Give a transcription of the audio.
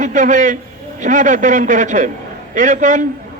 হয়ে শাহাদাত বরণ করেছে। এরকম।